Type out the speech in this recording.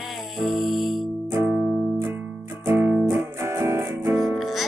I